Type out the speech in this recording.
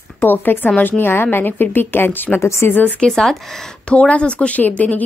Perfect समझ नहीं आया। मैंने फिर भी कैंच मतलब सीजर्स के साथ थोड़ा सा उसको शेप देने की।